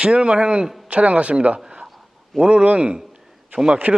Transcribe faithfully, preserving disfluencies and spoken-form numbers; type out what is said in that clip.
진열만 해놓은 차량 같습니다. 오늘은 정말 키로.